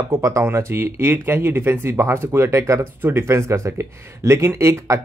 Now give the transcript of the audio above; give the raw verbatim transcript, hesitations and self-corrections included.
आपको पता होना चाहिए। एट क्या है, ये डिफेंसिव, बाहर से कोई अटैक कर रहा है तो उसको डिफेंस कर सके। लेकिन एक।